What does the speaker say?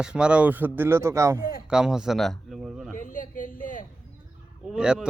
মারা ওষুধ দিলেও তো কাম কাম হচ্ছে না। এত।